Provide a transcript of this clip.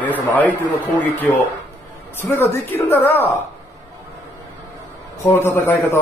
ね、その相手の攻撃を。それができるなら、この戦い方。